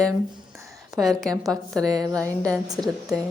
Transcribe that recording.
Fire camp ಹಾಕ್ತಾರೆ, rain dance ಇರುತ್ತೆ.